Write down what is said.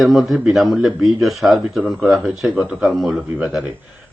এর মধ্যে বিনামূল্যে বীজ ও সার বিতরণ করা হয়েছে গতকাল মৌলভীবাজারে।